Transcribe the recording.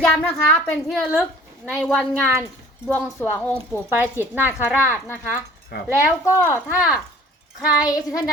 ย้ำนะคะเป็นที่ระลึกในวันงานบวงสรวงองค์ปู่ปาริจิตนาคราชนะคะ ครับ แล้วก็ถ้า ใคร FC ท่าน